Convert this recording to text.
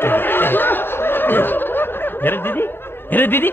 हेर दिदी, हेर दिदी।